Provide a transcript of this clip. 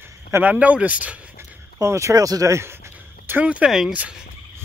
And I noticed on the trail today two things.